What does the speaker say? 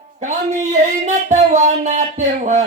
कामी येईना तवा नातेवा.